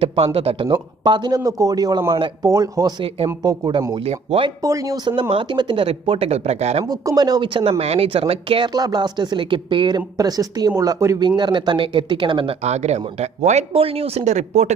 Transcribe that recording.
പന്ത് തട്ടുന്നു. 11 കോടിയോളമാണ് Paul Jose എംപോക്കുടെ മൂല്യം. White ball news എന്ന മാധ്യമത്തിന്റെ റിപ്പോർട്ടുകൾ പ്രകാരം വുക്കുമനോവിച്ച് എന്ന മാനേജറിന് കേരള ബ്ലാസ്റ്റേഴ്സിലേക്ക് പേരും പ്രശസ്തിയുമുള്ള ഒരു വിങ്ങറിനെ തന്നെ എത്തിക്കണമെന്ന് ആഗ്രഹമുണ്ട്. വൈറ്റ് ബോൾ ന്യൂസിന്റെ റിപ്പോർട്ടുകൾ.